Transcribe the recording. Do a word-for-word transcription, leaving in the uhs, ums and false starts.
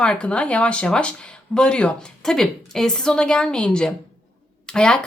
Farkına yavaş yavaş varıyor. Tabii e, siz ona gelmeyince, hayal